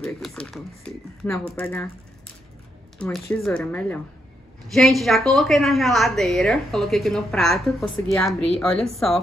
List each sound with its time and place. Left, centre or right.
0.0 s a woman's voice: centre
3.0 s a woman's voice: centre